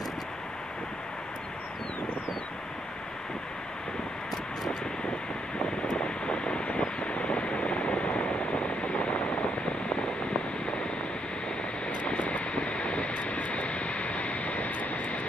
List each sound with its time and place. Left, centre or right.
6.0 s vehicle: left
12.2 s vehicle: left